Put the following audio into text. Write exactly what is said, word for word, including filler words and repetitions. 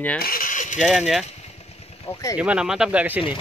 Ya, Yan ya. Oke. Gimana, mantap gak kesini?